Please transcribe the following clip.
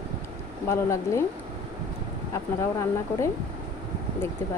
ভালো লাগলে আপনারাও রান্না করে দেখতে পারেন।